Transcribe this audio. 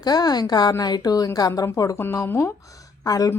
ఇంకా నైట్ ఇంకా అందరం పడుకున్నాము. వాళ్ళు.